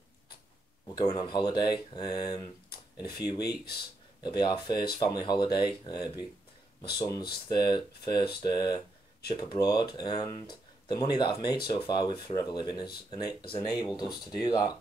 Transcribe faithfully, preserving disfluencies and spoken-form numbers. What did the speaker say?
We're going on holiday um, in a few weeks. It'll be our first family holiday. Uh, it'll be my son's third, first uh, trip abroad, and the money that I've made so far with Forever Living has, has enabled us to do that.